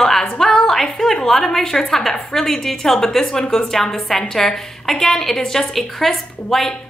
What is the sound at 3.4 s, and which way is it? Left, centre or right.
Speech, left.